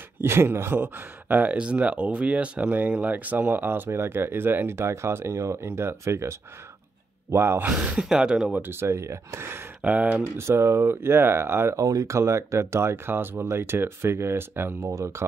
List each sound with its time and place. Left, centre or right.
0.2 s speech: right
7.3 s speech: right
7.6 s speech: centre
8.6 s speech: right
9.8 s speech: right
10.3 s speech: right
11.8 s speech: right
14.8 s speech: right